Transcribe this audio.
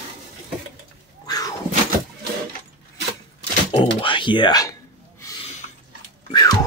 Oh, yeah.